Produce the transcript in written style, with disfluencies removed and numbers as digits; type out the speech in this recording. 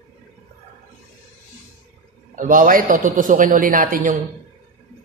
Halimbawa ito, tutusukin uli natin yung